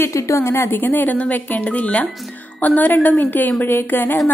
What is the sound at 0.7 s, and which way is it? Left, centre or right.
Speech, left.